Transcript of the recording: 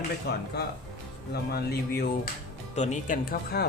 ไปก่อนก็ เรามารีวิวตัวนี้กันคร่าวๆ